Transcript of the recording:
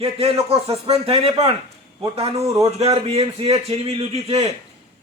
કે તે લોકો સસ્પેન્ડ થઈને પણ પોતાનું રોજગાર બીએમસીએ છીનવી લીધું છે.